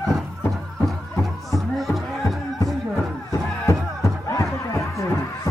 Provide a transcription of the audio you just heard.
Smith and Timbers. Dancers.